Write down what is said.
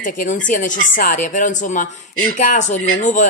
Che non sia necessaria, però insomma in caso di una nuova